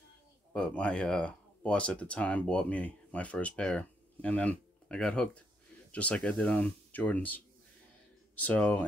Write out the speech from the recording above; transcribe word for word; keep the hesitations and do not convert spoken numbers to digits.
But my uh, boss at the time bought me my first pair, and then I got hooked, just like I did on Jordans. So.